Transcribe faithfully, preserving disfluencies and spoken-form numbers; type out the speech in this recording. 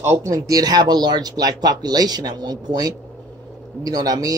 Oakland did have a large black population at one point. You know what I mean?